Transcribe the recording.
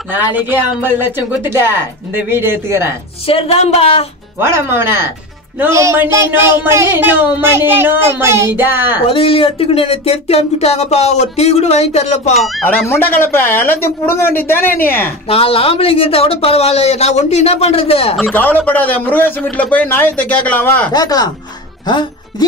நாளைக்கே 50 லட்சம் குத்துட்ட இந்த வீடு ஏத்துக்கிறேன். சரிதான்பா. வாடா மவனே. No money no money no money no money டா. உதவியில எடுத்துக்கிட்டு என்னை திருத்தி அனுப்பிட்டாங்கப்பா. ஒரு டீ கூட வாங்கி தரலப்பா. அட முண்டை கலப்ப, எல்லாத்தையும் புடுங்க வேண்டியது தானே நீ. நான் ஆம்பளைங்க இருந்தா கூட பரவாயில்ல, நான் ஒண்டி என்ன பண்றது? நீ கவலைப்படாத, முருகேசன் வீட்டுல போய் நியாயத்தை கேட்கலாம் வா. கேட்கலாம். இது.